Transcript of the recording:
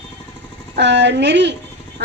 நெறி.